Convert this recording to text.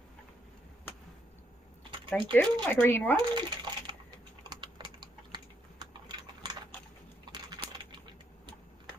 Thank you, my green one.